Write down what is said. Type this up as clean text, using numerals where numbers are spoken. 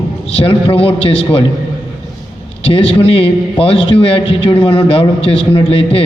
Self promote చేసుకోవాలి. చేసుకుని positive attitude మనం డెవలప్ చేసుకున్నట్లయితే.